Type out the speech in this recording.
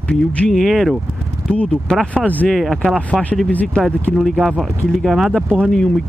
O dinheiro, tudo, pra fazer aquela faixa de bicicleta que não ligava, que liga nada porra nenhuma.